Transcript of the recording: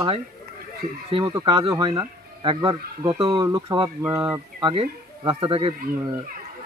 হয়, সেই মতো কাজও হয় না। একবার গত লোকসভা আগে রাস্তাটাকে।